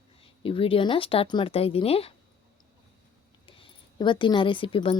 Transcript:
ಈ ವಿಡಿಯೋನ ಸ್ಟಾರ್ಟ್ ಮಾಡ್ತಾಯಿದ್ದೀನಿ. ಇವತ್ತಿನ ರೆಸಿಪಿ ಬಂದು.